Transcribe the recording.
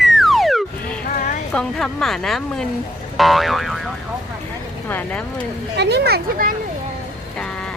กองทัพหมาหน้ามึน หมาหน้ามึน อันนี้เหมือนที่บ้านหนูเลย ใช่